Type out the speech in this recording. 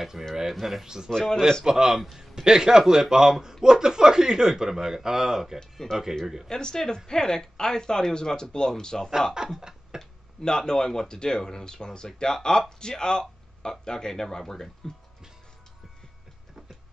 To me, right? And then it's just like, lip balm, pick up lip balm. What the fuck are you doing? Put him back. Oh, okay. Okay, you're good. In a state of panic, I thought he was about to blow himself up, not knowing what to do. And it was one of those like, up, up, okay, never mind, we're good.